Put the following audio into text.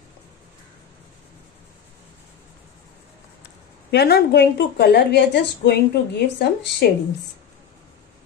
We are not going to color, we are just going to give some shadings.